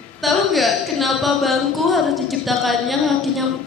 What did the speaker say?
Tahu nggak kenapa bangku harus diciptakannya kakinya?